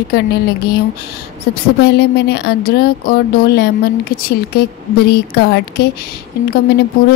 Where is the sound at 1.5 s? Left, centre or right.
Left.